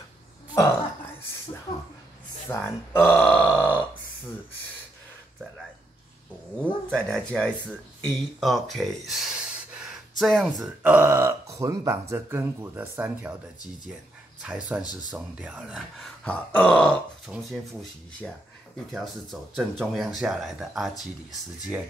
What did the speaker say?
2来4哈，3、2、4，再来5，再来加一次1，OK，这样子，捆绑着跟骨的三条的肌腱才算是松掉了。好，重新复习一下，一条是走正中央下来的阿基里斯腱。